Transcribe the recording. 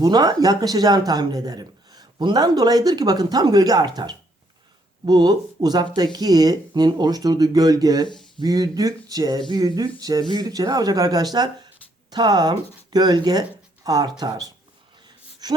Buna yaklaşacağını tahmin ederim. Bundan dolayıdır ki bakın tam gölge artar. Bu uzaktakinin oluşturduğu gölge büyüdükçe, büyüdükçe, büyüdükçe ne yapacak arkadaşlar? Tam gölge artar. Şuna